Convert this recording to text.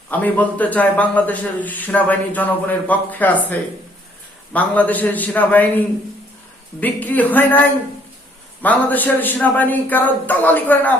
আমি বলতে চাই, বাংলাদেশের সেনাবাহিনী জনগণের পক্ষে আছে। বাংলাদেশের সেনাবাহিনী বিক্রি হয় নাই। বাংলাদেশের সেনাবাহিনী কারো দালালি করে না।